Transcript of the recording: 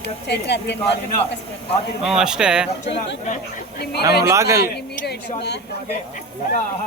ಚೈತ್ರ. ಹ್ಞೂ, ಅಷ್ಟೇ. ನಮ್ಮ ವ್ಲಾಗಲ್ಲಿ. ನಿಮ್ಮ ಹೀರೋಯಿನ್.